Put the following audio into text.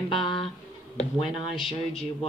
Remember when I showed you what